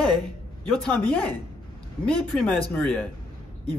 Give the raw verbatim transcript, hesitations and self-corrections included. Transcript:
Yo también. Mi prima es María. Y